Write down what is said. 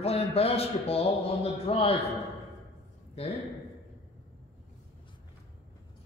Playing basketball on the driveway, okay?